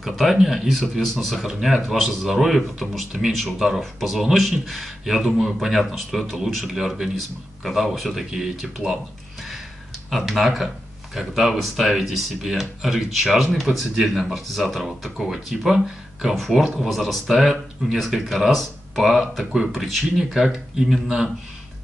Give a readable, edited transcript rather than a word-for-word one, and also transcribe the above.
Катания и, соответственно, сохраняет ваше здоровье, потому что меньше ударов в позвоночник. Я думаю, понятно, что это лучше для организма, когда вы все-таки едете плавно. Однако, когда вы ставите себе рычажный подседельный амортизатор вот такого типа, комфорт возрастает в несколько раз по такой причине, как именно